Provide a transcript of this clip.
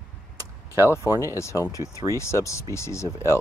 California is home to three subspecies of elk.